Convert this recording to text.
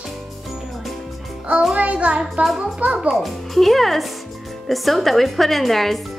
Oh my gosh, bubble, bubble. Yes, the soap that we put in there is